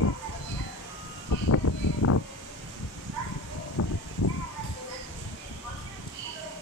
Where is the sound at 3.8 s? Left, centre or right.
Left.